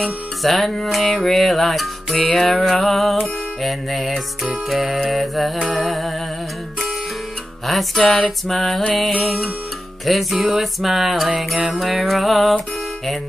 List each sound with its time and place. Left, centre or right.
0.4 s music: centre
2.1 s music: centre
2.7 s music: centre
7.6 s music: centre